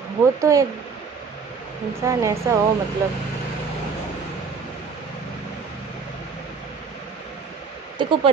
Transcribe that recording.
वो तो एक इंसान ऐसा हो, मतलब देखो।